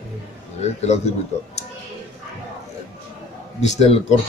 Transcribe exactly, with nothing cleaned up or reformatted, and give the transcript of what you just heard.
¿Eh? Que era un circuito. ¿Viste el corto?